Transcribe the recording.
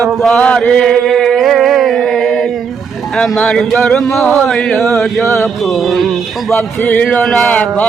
পরে। আমার জন্ম হইল যখন বাপ ছিল না।